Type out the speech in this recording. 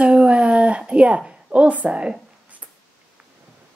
So, yeah, also,